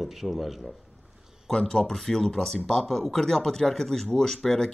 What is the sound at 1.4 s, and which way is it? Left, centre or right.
Speech, centre.